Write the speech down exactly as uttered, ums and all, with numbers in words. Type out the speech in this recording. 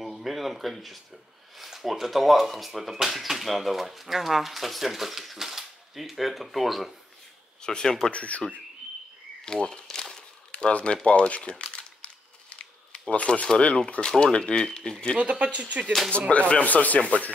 В умеренном количестве. Вот, это лакомство, это по чуть-чуть надо давать. Ага. Совсем по чуть-чуть. И это тоже. Совсем по чуть-чуть. Вот. Разные палочки. Лосось, форель, утка, кролик и... и Ну это по чуть-чуть, это будем Прям совсем по чуть-чуть.